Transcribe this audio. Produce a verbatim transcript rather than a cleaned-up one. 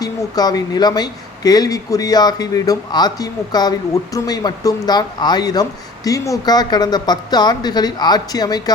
அதிமுகவின் நிலைமை கேள்விக்குறியாகிவிடும். அதிமுகவில் ஒற்றுமை மட்டும் தான் ஆயுதம். திமுக கடந்த பத்து ஆண்டுகளில் ஆட்சி அமைக்க.